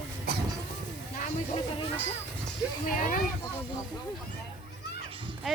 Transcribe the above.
Naamoy ko na sarili ko. May araw. Ako din.